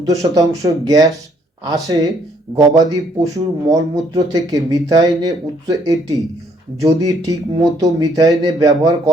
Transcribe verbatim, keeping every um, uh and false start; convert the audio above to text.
শতাংশ গ্যাস আসে গবাদি পশুর মলমূত্র থেকে। মিথাইনের উৎস এটি। যদি ঠিক মতো মিথাইনের ব্যবহার।